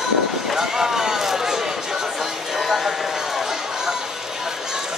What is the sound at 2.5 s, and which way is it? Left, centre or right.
Chatter, centre.